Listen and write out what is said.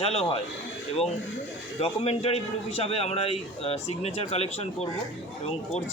হয় এবং documentary proof হিসাবে আমরা এই সিগনেচার কালেকশন করব এবং করছি।